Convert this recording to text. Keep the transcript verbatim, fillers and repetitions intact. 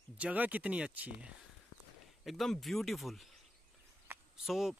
जगह कितनी अच्छी है, एकदम ब्यूटीफुल। सो।